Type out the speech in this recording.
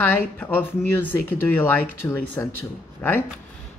Type of music do you like to listen to, right?